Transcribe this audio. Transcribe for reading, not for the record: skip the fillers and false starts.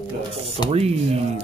Three.